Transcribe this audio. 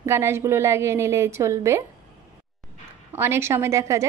গানাশগুলো লাগিয়ে নিলেই চলবে। অনেক সময় দেখা যায়।